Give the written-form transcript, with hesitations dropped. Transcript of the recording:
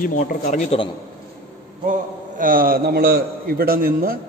ഈ മോട്ടോർ കറങ്ങി തുടങ്ങും. അപ്പോൾ നമ്മൾ ഇവിടെ നിന്ന്